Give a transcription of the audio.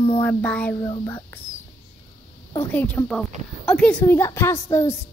More buy Robux. Okay, jump over. Okay, so we got past those.